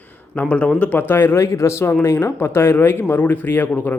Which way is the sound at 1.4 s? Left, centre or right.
Left.